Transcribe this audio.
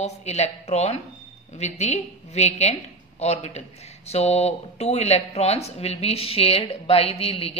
Of electron with the vacant orbital. So two electrons will be shared by the ligand.